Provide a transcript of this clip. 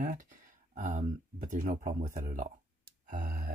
That, but there's no problem with it at all.